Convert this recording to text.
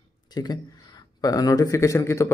ठीक है, नोटिफिकेशन की तो।